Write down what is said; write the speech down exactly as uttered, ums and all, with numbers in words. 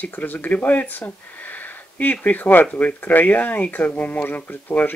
Разогревается и прихватывает края, и как бы можно предположить,